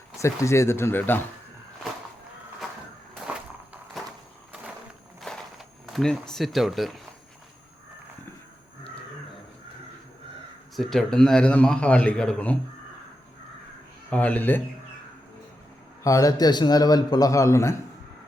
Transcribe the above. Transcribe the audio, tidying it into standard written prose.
Set ചെയ്തിട്ടുണ്ട് കേട്ടോ. ഇനി sit out. Sit out നേരെ നമ്മൾ ഹാളിലേക്ക് കിടക്കണു. ഹാള് അത്യാവശ്യം നല്ല വലിപ്പമുള്ള ഹാളാണ്.